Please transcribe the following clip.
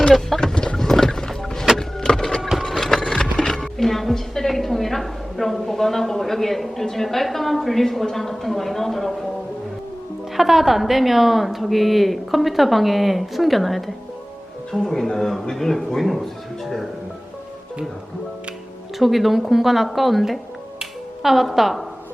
생겼어? 그냥 음식 쓰레기통이랑 그런 거 보관하고 여기에 요즘에 깔끔한 분리수거장 같은 거 많이 나오더라고. 하다 하다 안 되면 저기 컴퓨터 방에 숨겨놔야 돼. 청소기는 우리 눈에 보이는 곳에 설치를 해야 되는 거야. 저기 낫다. 저기 너무 공간 아까운데? 아, 맞다.